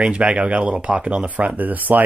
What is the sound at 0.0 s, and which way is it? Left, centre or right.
Speech, right.